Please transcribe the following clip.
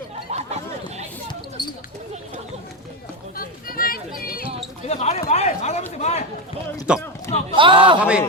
그냥 말해 말 말하면서 말. 있다. 아, 까비.